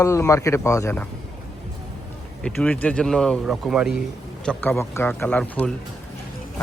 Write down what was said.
মার্কেটে পাওয়া যায় না। এই ট্যুরিস্টদের জন্য রকমারি চক্কা বক্কা কালারফুল।